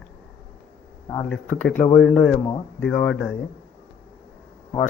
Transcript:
ఆ లిఫ్ట్కి ఎట్లా పోయిండో ఏమో, దిగబడ్డది. వాడు.